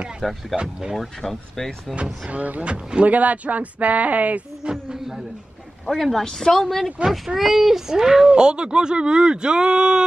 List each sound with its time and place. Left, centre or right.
0.2 s speech: centre
2.2 s speech: right
4.6 s speech: centre
5.9 s speech: centre
6.2 s a woman's voice: centre; by 10.0 s right